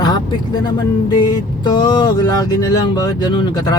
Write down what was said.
Traffic na naman dito. Lagi na lang, bakit ganun nagka-traffic?